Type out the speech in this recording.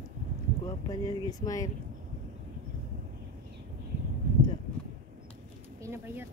Guwapa niya, smile. Pinabayot.